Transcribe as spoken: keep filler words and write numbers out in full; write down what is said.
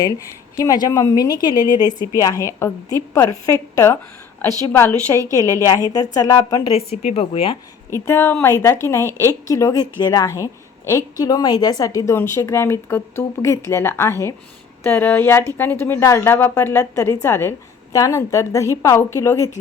ही माझ्या मम्मीने केलेली रेसिपी आहे. अगदी परफेक्ट अशी बालुशाही केलेली आहे. तर चला आपण रेसिपी बघूया. इथं मैदा की नाही एक किलो घेतलेला आहे. एक किलो मैद्यासाठी दोनशे ग्रॅम इतकं तूप घेतलेलं आहे. तर या ठिकाणी तुम्ही डालडा वापरलात तरी चालेल. त्यानंतर दही पाव किलो घेतले.